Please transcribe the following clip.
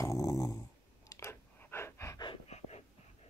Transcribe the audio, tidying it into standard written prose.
(no speech)